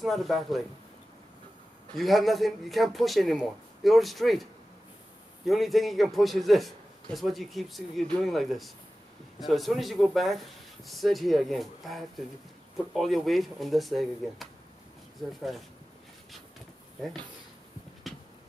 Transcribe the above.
Not a back leg. You have nothing, you can't push anymore. You're already straight. The only thing you can push is this. That's what you keep you're doing like this. So as soon as you go back, sit here again. Back to put all your weight on this leg again. Is that fine? Okay?